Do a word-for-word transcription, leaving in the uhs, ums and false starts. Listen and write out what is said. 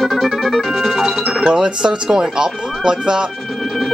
But when it starts going up like that,